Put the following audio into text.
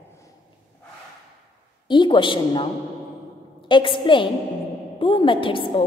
ಈ question ನಾವು explain two methods.